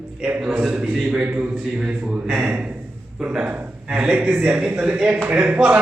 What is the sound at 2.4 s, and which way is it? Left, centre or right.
Speech, right.